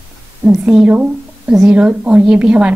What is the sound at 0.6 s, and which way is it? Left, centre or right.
A woman's voice, centre.